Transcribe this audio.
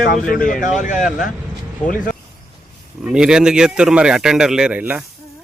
Complaint చేయండి. Police మీరెందుకు చేస్తారు మరి? అటెండర్ లేరా ఇలా?